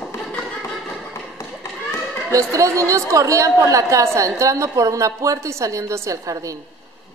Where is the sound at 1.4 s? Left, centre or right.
Left.